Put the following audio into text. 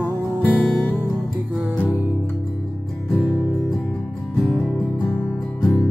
Won't be gray.